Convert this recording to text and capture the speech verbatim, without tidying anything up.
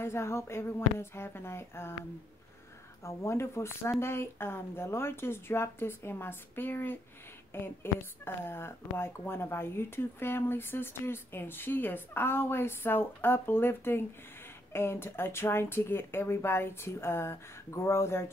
Guys, I hope everyone is having a um, a wonderful Sunday. Um, the Lord just dropped this in my spirit, and it's uh, like one of our YouTube family sisters, and she is always so uplifting and uh, trying to get everybody to uh, grow their